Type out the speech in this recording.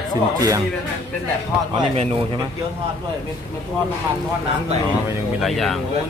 ซินเจียง เป็นแบบทอด อ๋อนี่เมนูใช่ไหม เกี๊ยวทอดด้วยเป็นทอดน้ำมันทอดน้ำ อ๋อเมนูมีหลายอย่าง